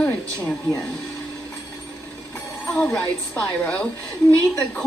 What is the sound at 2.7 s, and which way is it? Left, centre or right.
A woman's voice, centre.